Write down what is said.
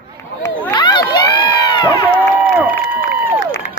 Oh, yeah!